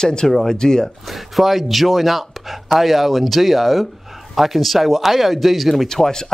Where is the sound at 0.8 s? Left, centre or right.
Centre.